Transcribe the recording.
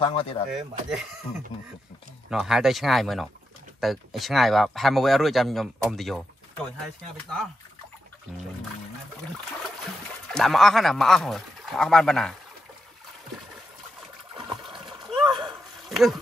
ខ្លាំងមកទៀតអត់? ទេមិនបាច់ទេ។ ណោះហែលទៅឆ្ងាយមើលណោះទៅឆ្ងាយបាទហែលមកវិញរួចចាំខ្ញុំអ៊ំទៅយក ជួយហើយឆ្ងាយវិញដល់ ដាក់មកអស់ណាមកអស់មកអស់បានប៉ុណ្ណា?